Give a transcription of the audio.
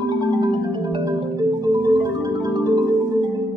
(no speech)